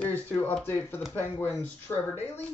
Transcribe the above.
Series 2 update for the Penguins, Trevor Daley.